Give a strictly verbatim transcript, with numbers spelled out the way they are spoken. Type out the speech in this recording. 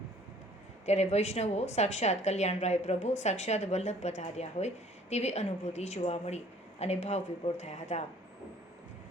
ત્યારે વૈષ્ણવો સાક્ષાત કલ્યાણરાય પ્રભુ, સાક્ષાત વલ્લભ પધાર્યા હોય તેવી અનુભૂતિ જોવા મળી અને ભાવ વિભોર થયા હતા.